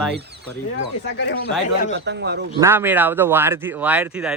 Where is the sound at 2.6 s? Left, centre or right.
Centre.